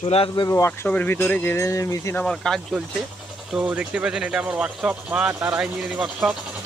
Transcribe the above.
চলে আসবে ওয়ার্কশপের ভিতরে, যে মেশিন আমার কাজ চলছে। তো দেখতে পাচ্ছেন এটা আমার ওয়ার্কশপ, মা তারা ইঞ্জিনিয়ারিং ওয়ার্কশপ।